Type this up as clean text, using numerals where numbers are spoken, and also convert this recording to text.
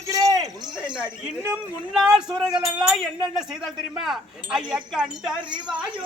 இன்னும் முன்னாள் சூரர்கள் எல்லாம் என்னென்ன செய்தால் தெரியுமா? ஐயா கண்டறிவாயோ.